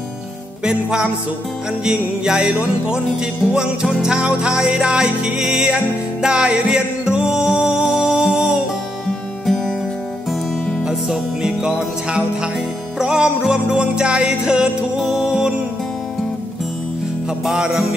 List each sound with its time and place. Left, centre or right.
0.7 s music: centre
4.0 s music: right
10.8 s music: centre
17.5 s music: centre